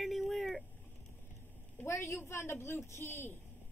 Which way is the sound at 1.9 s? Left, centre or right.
Left.